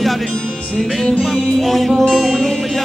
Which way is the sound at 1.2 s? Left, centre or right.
Centre.